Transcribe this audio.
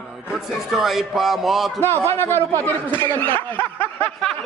Enquanto vocês estão aí pra moto. Não, vai na garupa dele pra você poder ajudar nós.